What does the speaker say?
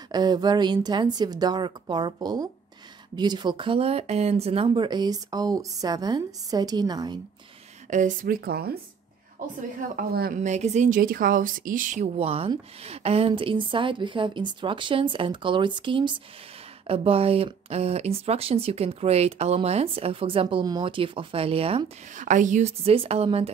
A very intensive dark purple, beautiful color, and the number is 0739. Three cones. Also, we have our magazine, JT House issue 1, and inside we have instructions and colored schemes. By instructions, you can create elements, for example, motif Ophelia. I used this element.